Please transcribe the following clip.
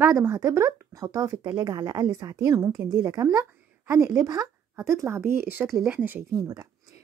بعد ما هتبرد نحطها في التلاجة على الأقل ساعتين وممكن ليلة كاملة. هنقلبها هتطلع بالشكل اللي إحنا شايفينه ده.